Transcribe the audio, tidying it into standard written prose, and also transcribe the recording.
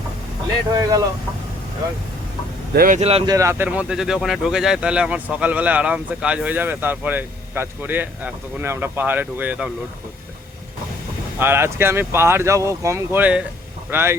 Late হয়ে গেল। এবার ভেবেছিলাম যে রাতের মধ্যে যদি ওখানে ঢুকে যায় তাহলে আমার সকালবেলায় আরামসে কাজ হয়ে যাবে, তারপরে কাজ করিয়ে এতক্ষণে আমরা পাহাড়ে ঢুকে যেতাম লোড করতে। আর আজকে আমি পাহাড় যাব কম করে প্রায়।